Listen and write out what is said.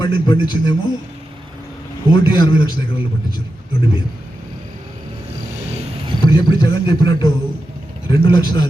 పండించిందేమో 1,60,00,000 ఎకరాలు పండించారు దొడ్డి బియ్యం. ఇప్పుడు జగన్ చెప్పినట్టు 2,00,000.